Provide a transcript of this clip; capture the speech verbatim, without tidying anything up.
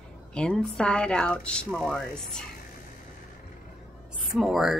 Inside Out S'mores. S'mores.